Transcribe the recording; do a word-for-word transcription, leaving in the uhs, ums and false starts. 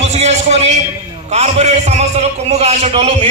ముసుగేసుకొని corporate సంస్థలు కొమ్ము కాసేటోళ్ళు.